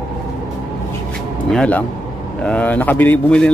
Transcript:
Nga lang, bumili.